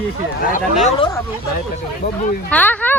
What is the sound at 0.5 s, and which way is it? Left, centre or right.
Speech, left.